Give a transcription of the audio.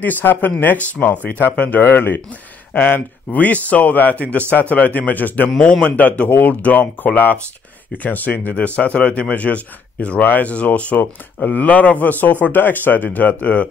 This happened next month. It happened early. And we saw that in the satellite images, the moment that the whole dome collapsed. You can see in the satellite images, it rises also a lot of sulfur dioxide in that.